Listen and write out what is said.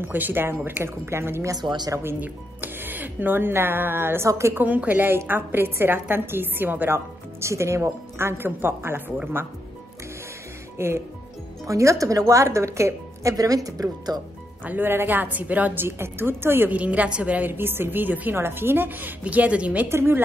Comunque ci tengo perché è il compleanno di mia suocera, quindi non so che comunque lei apprezzerà tantissimo, però ci tenevo anche un po' alla forma. E ogni tanto me lo guardo perché è veramente brutto. Allora ragazzi, per oggi è tutto, io vi ringrazio per aver visto il video fino alla fine, vi chiedo di mettermi un